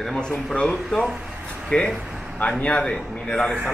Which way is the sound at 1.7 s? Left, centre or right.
Left.